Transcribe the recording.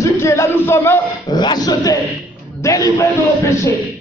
Qui est là, nous sommes rachetés, délivrés de nos péchés.